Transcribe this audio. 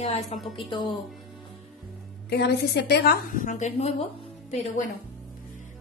Está un poquito, que a veces se pega, aunque es nuevo, pero bueno.